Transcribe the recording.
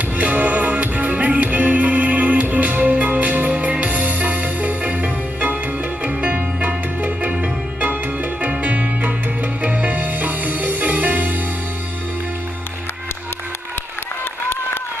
तो नहीं।